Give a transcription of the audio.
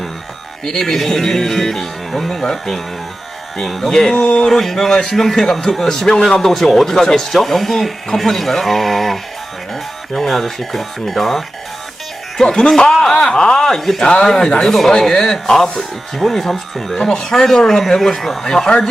삐리비리. 영구인가요? 띵. 띵. 이게 영구로 유명한 심형래 감독은 심형래 감독은 지금 어디 가 그쵸? 계시죠? 영구 컴퍼니인가요? 네. 심형래 아저씨 그립습니다. 좋아, 도는 거. 아, 이게 좀 야, 타이밍이 늦었어. 난이도가 이게. 아, 뭐, 기본이 30초인데. 한번 harder를 한번 해보고 싶어. 아니, hard.